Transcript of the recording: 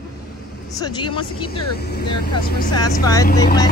So GM wants to keep their customers satisfied. They went